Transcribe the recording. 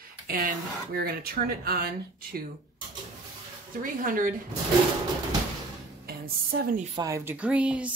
And we're going to turn it on to 375 degrees.